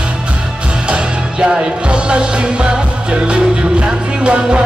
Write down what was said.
สัญญาให้ผมแล้วใช่ไหมอย่าลืมดื่มน้ำที่วางไว้